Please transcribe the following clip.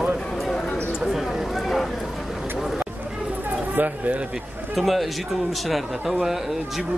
مرحبا، أهلا بك. أنتم جيتوا من شراردة، توا تجيبوا.